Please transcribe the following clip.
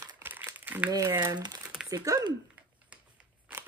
Mais c'est comme.